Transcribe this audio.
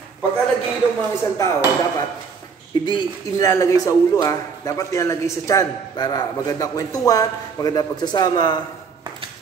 Pagka nagiinom ang isang tao, dapat hindi inilalagay sa ulo ah. Dapat nilalagay sa tiyan para maganda kwentuhan, maganda pagsasama.